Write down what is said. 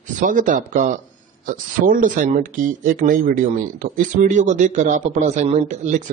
स्वागत है आपका सोल्ड असाइनमेंट की एक नई वीडियो में। तो इस वीडियो को देखकर आप अपना असाइनमेंट लिख सकते।